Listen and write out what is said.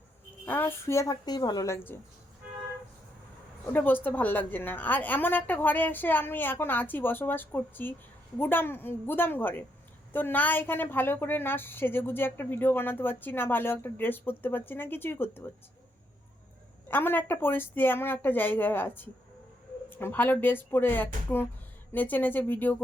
আমার শুয়ে থাকতেই ভালো লাগছে, ওটা বসতে ভালো লাগছে না। আর এমন একটা ঘরে এসে আমি এখন আছি, বসবাস করছি, গুদাম গুদাম ঘরে। তো না এখানে ভালো করে না সেজে গুজে একটা ভিডিও বানাতে পারছি, না ভালো একটা ড্রেস পরতে পারছি, না কিছুই করতে পারছি। এমন একটা পরিস্থিতি, এমন একটা জায়গায় আছি। ভালো ড্রেস পরে একটু নেচে নেচে ভিডিও।